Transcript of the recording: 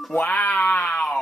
Wow!